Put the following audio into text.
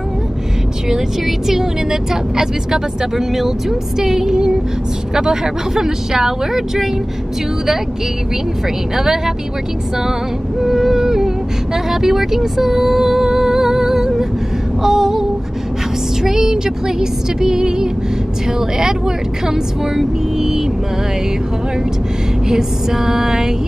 Cheery, cheery tune in the tub as we scrub a stubborn mildew stain. Scrub a hairball from the shower drain to the gay refrain of a happy working song. A happy working song. Oh, how strange a place to be till Edward comes for me. My heart is sighing.